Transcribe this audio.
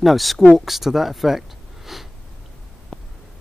No, squawks to that effect.